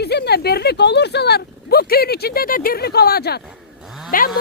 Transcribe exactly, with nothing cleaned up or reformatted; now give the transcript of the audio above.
Bizimle birlik olursalar bu köyün içinde de dirlik olacak. Ben bu